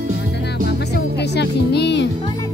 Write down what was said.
Tanawa, mas okay siya kini.